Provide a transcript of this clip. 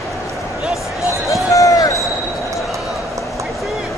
Yes, yes, sir.